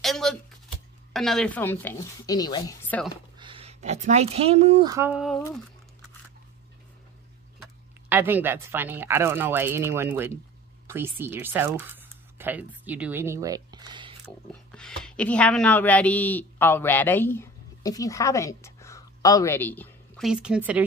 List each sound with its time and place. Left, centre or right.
0.0 s a sound: centre
1.1 s a woman's voice: centre
3.3 s speech: right; by 5.4 s centre
8.1 s speech: centre
14.5 s speech: centre